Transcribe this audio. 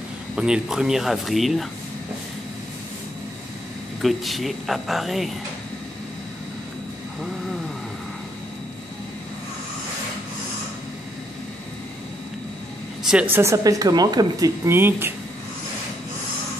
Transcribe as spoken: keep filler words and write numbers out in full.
On est le premier avril. Gauthier apparaît. Ah. Ça, ça s'appelle comment comme technique?